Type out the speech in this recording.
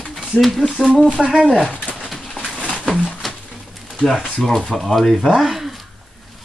So you got some more for Hannah. That's one for Oliver.